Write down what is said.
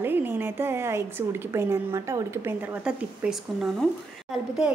నేనైతే ఆ ఎగ్స్ ఉడికిపోయినాయి అనమాట. ఉడికిపోయిన తర్వాత తిప్పేసుకున్నాను. కలిపితే.